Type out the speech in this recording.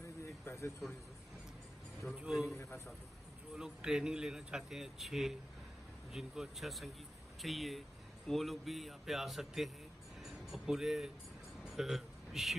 एक पैसेज छोड़ दीजिए, जो लोग ट्रेनिंग लेना चाहते हैं। जो लोग ट्रेनिंग लेना चाहते हैं अच्छे, जिनको अच्छा संगीत चाहिए, वो लोग भी यहाँ पे आ सकते हैं और पूरे विश्व।